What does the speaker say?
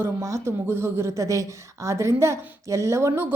ಮಾತು ಮುಗಿದು ಹೋಗಿರುತ್ತದೆ. ಆದ್ದರಿಂದ ಎಲ್ಲವನ್ನೂ.